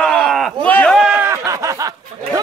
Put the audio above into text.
야!